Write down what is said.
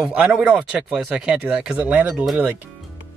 I know we don't have Chick-fil-A, so I can't do that because it landed literally like